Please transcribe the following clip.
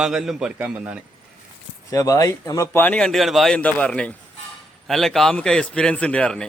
കല്ലും പഠിക്കാൻ വന്നാണ്. പക്ഷേ ബായ് നമ്മളെ പണി കണ്ടു കാണും. ബായ് എന്താ പറഞ്ഞേ, നല്ല കാമുക്ക എക്സ്പീരിയൻസ് ഉണ്ട് പറഞ്ഞേ.